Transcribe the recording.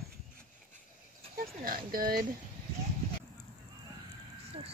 That's not good. So